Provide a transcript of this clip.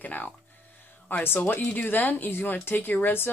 Out. Alright, so what you do then is you want to take your redstone.